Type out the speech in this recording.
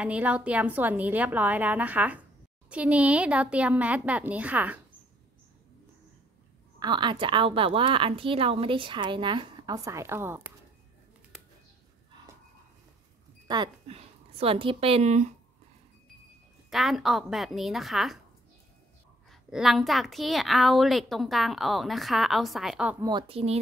อันนี้เราเตรียมส่วนนี้เรียบร้อยแล้วนะคะ ทีนี้เราเตรียมแมสแบบนี้ค่ะ เอาอาจจะเอาแบบว่าอันที่เราไม่ได้ใช้นะ เอาสายออก ตัดส่วนที่เป็นก้านออกแบบนี้นะคะ หลังจากที่เอาเหล็กตรงกลางออกนะคะ เอาสายออกหมดทีนี้